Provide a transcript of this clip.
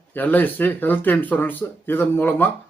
LIC, health insurance இதன் மூலமாக.